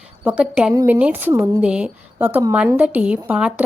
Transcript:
ఒక 10 మినిట్స్ ముందే ఒక మందటి పాత్ర.